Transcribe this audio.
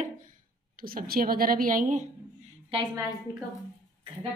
तो सब्जियाँ वगैरह भी आई हैं। गाइस मैं आज इनका घर का।